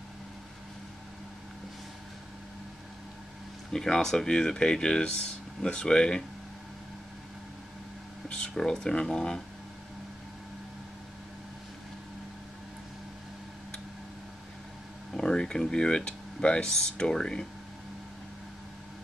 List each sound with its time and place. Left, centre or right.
3.7 s speech: centre
8.3 s speech: centre
15.1 s speech: centre